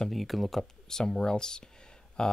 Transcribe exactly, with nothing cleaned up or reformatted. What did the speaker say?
Something you can look up somewhere else. Uh,